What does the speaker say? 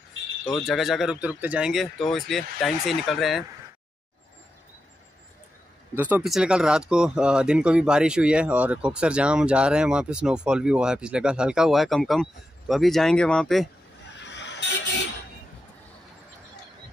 तो जगह जगह रुकते रुकते जाएंगे, तो इसलिए टाइम से ही निकल रहे हैं। दोस्तों पिछले कल रात को दिन को भी बारिश हुई है और कोकसर जहाँ हम जा रहे हैं वहाँ पे स्नोफॉल भी हुआ है, पिछले कल हल्का हुआ है कम कम। तो अभी जाएंगे वहाँ पे।